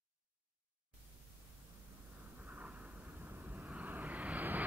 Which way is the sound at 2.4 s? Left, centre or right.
Right.